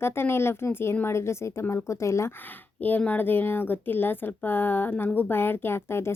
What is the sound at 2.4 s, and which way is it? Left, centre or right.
Speech, left.